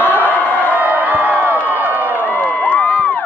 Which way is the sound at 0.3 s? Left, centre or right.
Left.